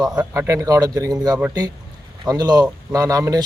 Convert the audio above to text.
Attend కావడం జరిగింది. కాబట్టి అందులో నా నామినేషన్.